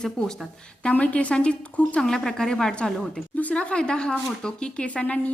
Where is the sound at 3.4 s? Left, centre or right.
Left.